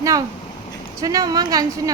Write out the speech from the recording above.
নাও, শোনাও মা, গান শোনাও।